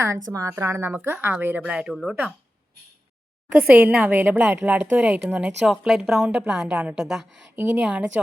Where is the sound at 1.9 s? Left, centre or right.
Centre.